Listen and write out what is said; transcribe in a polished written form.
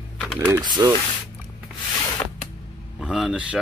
Next up, Honda.